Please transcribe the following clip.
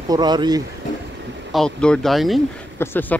Temporary outdoor dining kasi.